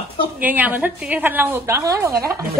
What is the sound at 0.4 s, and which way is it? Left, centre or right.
A woman's voice, centre.